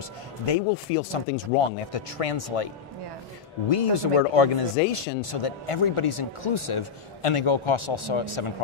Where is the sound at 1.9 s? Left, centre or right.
Left.